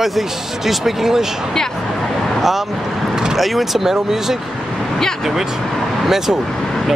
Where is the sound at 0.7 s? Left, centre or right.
Centre.